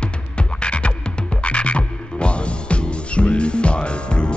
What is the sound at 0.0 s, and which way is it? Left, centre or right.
Frog, left.